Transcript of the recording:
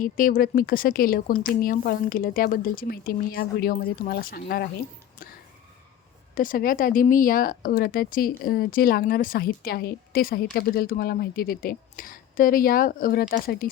ते व्रत मी कसं केलं, कोणते नियम पाळून केलं, त्याबद्दलची माहिती मी या व्हिडिओमध्ये तुम्हाला सांगणार आहे. तर सगळ्यात आधी मी या व्रताची जे लागणारं साहित्य आहे ते साहित्याबद्दल तुम्हाला माहिती देते. तर या व्रतासाठी.